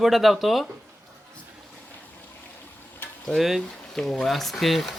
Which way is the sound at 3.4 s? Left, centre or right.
Centre.